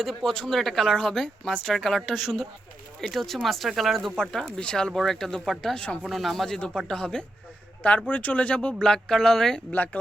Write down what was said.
পছন্দের একটা কালার হবে, মাস্টার কালারটা সুন্দর। এটা হচ্ছে মাস্টার কালারের দোপাট্টা, বিশাল বড় একটা দোপাট্টা, সম্পূর্ণ নামাজি দোপাট্টা হবে। তারপরে চলে যাব ব্ল্যাক কালারে। ব্ল্যাক।